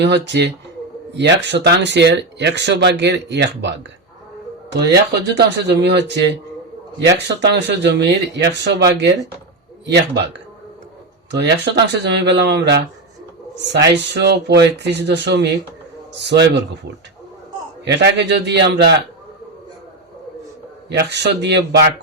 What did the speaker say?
হচ্ছে 1 শতাংশের 100 ভাগের এক ভাগ। তো 1 অযুতাংশ জমি হচ্ছে 1 শতাংশ জমির 100 ভাগের এক ভাগ। তো 1 শতাংশ জমি পেলাম আমরা 435.6 বর্গফুট। এটাকে যদি আমরা 100 দিয়ে ভাগ।